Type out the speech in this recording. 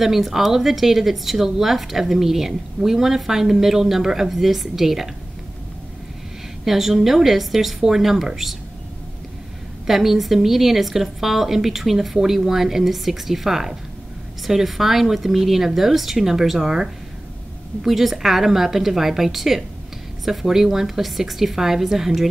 That means all of the data that's to the left of the median. We want to find the middle number of this data. Now, as you'll notice, there's four numbers. That means the median is going to fall in between the 41 and the 65. So to find what the median of those two numbers are, we just add them up and divide by 2. So 41 plus 65 is 100.